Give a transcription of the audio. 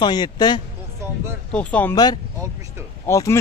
97 91 91 64. 60.